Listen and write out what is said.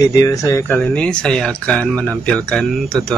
Video saya kali ini saya akan menampilkan tutorial.